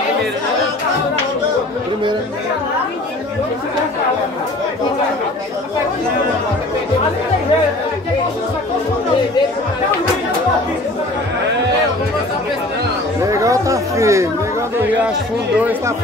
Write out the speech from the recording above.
Primeira. Negão tá firme, Negão do Riacho Fundo 2 tá